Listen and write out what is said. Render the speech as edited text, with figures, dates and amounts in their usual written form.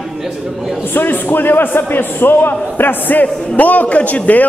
O Senhor escolheu essa pessoa para ser boca de Deus.